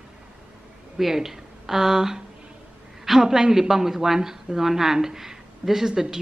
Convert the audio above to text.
Weird. I'm applying lip balm with one hand. This is the